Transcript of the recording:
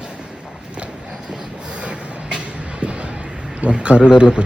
మనం కారిడార్లోకి.